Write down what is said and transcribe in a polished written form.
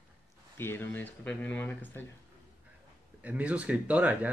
Pide una disculpa a mi hermana Castaño. Es mi suscriptora, ya.